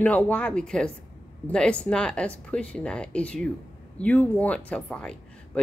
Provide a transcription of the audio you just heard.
You know why? Because it's not us pushing that, it's you. You want to fight. But